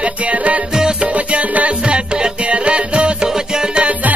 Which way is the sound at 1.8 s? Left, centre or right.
Right.